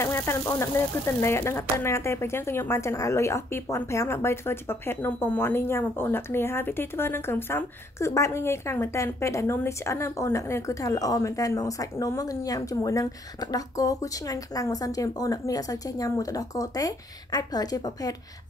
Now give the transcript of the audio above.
តែបងប្អូនអ្នកគ្នាគឺតនេអត់ដឹងទៅណាទេពេលចឹងគឺខ្ញុំបានចំណាយលុយអស់2500ដើម្បីធ្វើជាប្រភេទនំពងមាន់នេះញ៉ាំបងប្អូនអ្នកគ្នាហើយវិធីធ្វើនឹងគ្រឿងផ្សំគឺបែបងាយៗខ្លាំងមែនតើពេលដែលនំនេះឆ្អិនណាបងប្អូនអ្នកគ្នាគឺថាល្អមែនតើហ្មងសាច់នំគឺញ៉ាំជាមួយនឹងទឹកដោះគោគឺឆ្ងាញ់ខ្លាំងបើសិនជាបងប្អូនអ្នកគ្នាអត់សូវចេះញ៉ាំមួយទឹកដោះគោទេអាចប្រើជាប្រភេទ។